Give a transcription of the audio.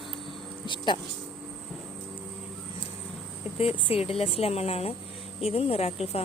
ഇഷ്ടം. ഇത് സീഡ്ലെസ് ലെമണാണ്. ഇതും മിറാക്കിൾ.